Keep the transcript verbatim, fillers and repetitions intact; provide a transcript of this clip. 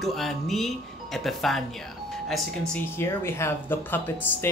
Ni Epifania. As you can see here, we have the puppet stick.